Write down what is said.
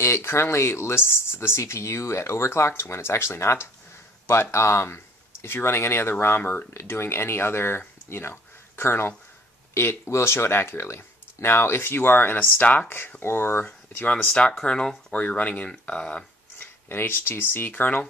It currently lists the CPU at overclocked when it's actually not, but if you're running any other ROM or doing any other, kernel, it will show it accurately. Now, if you are in a stock, or if you're on the stock kernel, or you're running in an HTC kernel,